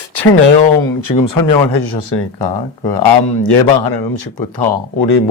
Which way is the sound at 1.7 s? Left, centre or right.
Left.